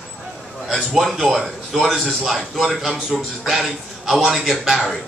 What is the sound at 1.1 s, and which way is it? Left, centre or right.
A man's voice, centre.